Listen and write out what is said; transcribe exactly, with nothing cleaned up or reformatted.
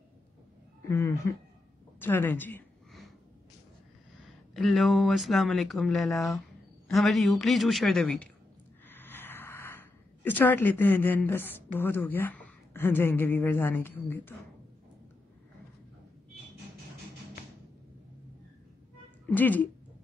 चलें जी। हेलो, अस्सलाम वालेकुम Laila, how are you? Please do share the video. Start लेते हैं then, बस बहुत हो गया, आ जाएंगे व्यूअर्स आने के होंगे तो। जी जी।